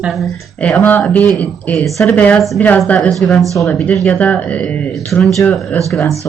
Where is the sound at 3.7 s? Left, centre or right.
Centre.